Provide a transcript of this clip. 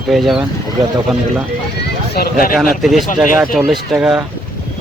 পেয়ে যাবেন ওগুলোর দোকানগুলো। এখানে 30 টাকা, 40 টাকা।